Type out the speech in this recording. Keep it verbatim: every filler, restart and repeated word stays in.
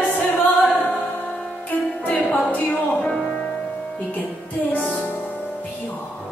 Ese bar que te pateó y que te escupió.